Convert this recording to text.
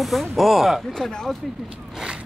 Oh. Dit zijn de outfitjes.